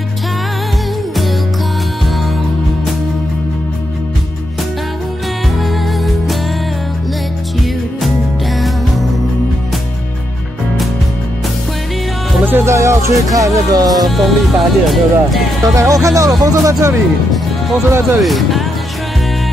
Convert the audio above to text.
Time will come. I will never let you down. When it 我们现在要去看那个风力发电，对不对？对，哦，看到了，风车在这里，风车在这里。